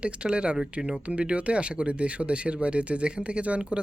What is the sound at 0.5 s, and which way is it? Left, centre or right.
Speech, centre.